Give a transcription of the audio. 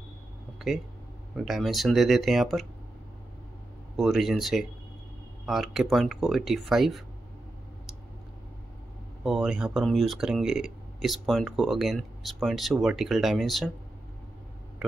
Okay, dimension दे देते हैं यहाँ पर ओरिजिन से आर्क के पॉइंट को 85, और यहाँ पर हम यूज़ करेंगे इस पॉइंट को अगेन इस पॉइंट से वर्टिकल डायमेंशन।